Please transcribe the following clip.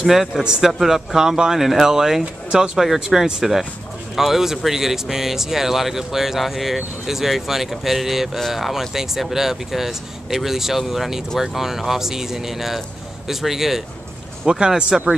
Smith at StepItUp Combine in LA. Tell us about your experience today. Oh, it was a pretty good experience. He had a lot of good players out here. It was very fun and competitive. I want to thank Step It Up because they really showed me what I need to work on in the off season, and it was pretty good. What kind of separates